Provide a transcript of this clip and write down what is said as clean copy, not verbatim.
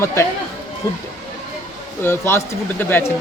Fast ഫുഡിന്റെ batch.